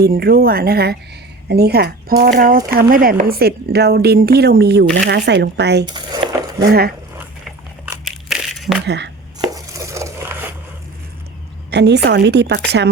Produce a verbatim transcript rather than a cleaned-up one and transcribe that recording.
ดินรั่วนะคะ อันนี้ค่ะ พอเราทำให้แบบนี้เสร็จเราดินที่เรามีอยู่นะคะ ใส่ลงไป นะคะ นี่ค่ะ อันนี้สอนวิธีปักชำ